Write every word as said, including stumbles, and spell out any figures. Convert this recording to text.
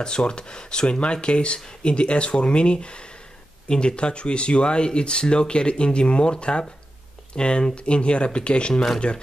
Sort. So in my case, in the S four Mini, in the TouchWiz U I, it's located in the More tab and in here Application Manager.